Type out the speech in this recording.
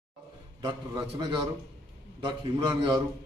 Doctor రచన గారు, doctor Imran గారు.